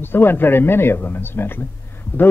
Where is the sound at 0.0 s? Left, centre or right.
Left.